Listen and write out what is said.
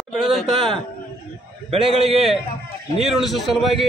ಬೆಳೆದಂಥ ಬೆಳೆಗಳಿಗೆ ನೀರುಣಿಸುವ ಸಲುವಾಗಿ.